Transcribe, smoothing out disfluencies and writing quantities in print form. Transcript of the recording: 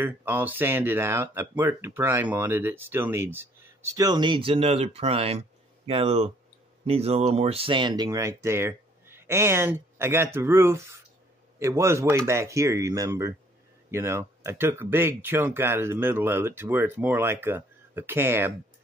All sanded out. I worked the prime on it. It still needs another prime. Needs a little more sanding right there. And I got the roof. It was way back here, remember? You know, I took a big chunk out of the middle of it to where it's more like a cab.